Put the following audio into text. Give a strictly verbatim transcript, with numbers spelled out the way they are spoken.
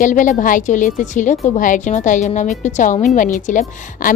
বিকেলবেলা ভাই চলে এসেছিলো, তো ভাইয়ের জন্য তাই জন্য আমি একটু চাউমিন বানিয়েছিলাম। আমি।